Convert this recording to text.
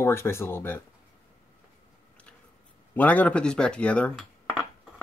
Workspace a little bit. When I go to put these back together,